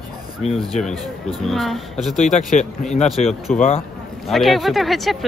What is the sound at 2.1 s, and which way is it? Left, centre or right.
Speech, left.